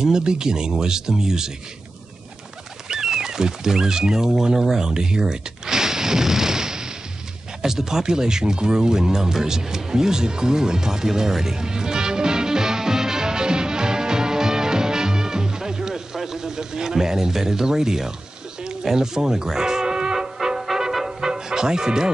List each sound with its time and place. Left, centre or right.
0.0 s speech: centre
2.9 s speech: centre
7.6 s music: centre